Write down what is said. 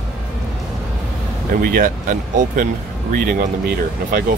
And we get an open reading on the meter. And if I go